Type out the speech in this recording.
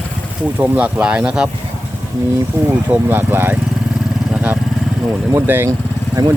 ผู้ชมหลากหลายนะครับ มีผู้ชมหลากหลาย นะครับนู่นไอ้มดแดงไอ้มด